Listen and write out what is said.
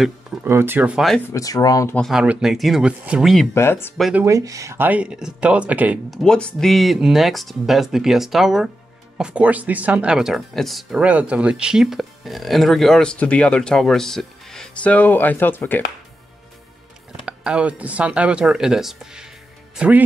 Tier 5, it's around 118 with 3 beds, by the way. I thought, okay, what's the next best DPS tower? Of course, the Sun Avatar. It's relatively cheap in regards to the other towers. So I thought, okay, Sun Avatar it is.